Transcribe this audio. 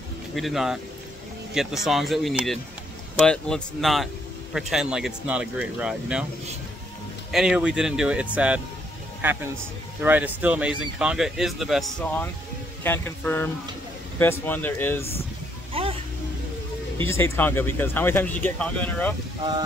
We did not get the songs that we needed, but let's not pretend like it's not a great ride, you know? Anywho, we didn't do it. It's sad. Happens. The ride is still amazing. Conga is the best song. Can confirm. Best one there is. He just hates Conga because how many times did you get Conga in a row?